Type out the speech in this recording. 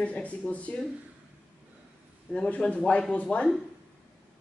Here's x equals 2. And then which one's y equals 1?